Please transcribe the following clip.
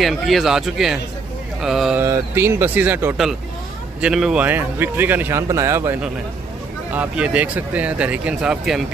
MPAs आ चुके हैं। 3 buses हैं टोटल जिनमें वो आए हैं। विक्ट्री का निशान बनाया हुआ इन्होंने, आप ये देख सकते हैं। तहरीक इंसाफ के।